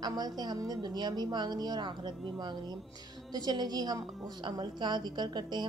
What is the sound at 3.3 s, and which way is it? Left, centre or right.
Speech, right.